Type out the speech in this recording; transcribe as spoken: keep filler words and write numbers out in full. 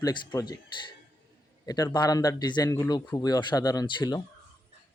Duplex project. এটার বারান্দার ডিজাইনগুলো খুবই অসাধারণ ছিল।